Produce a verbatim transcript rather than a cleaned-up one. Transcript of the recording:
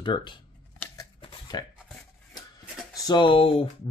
Dirt. Okay. So.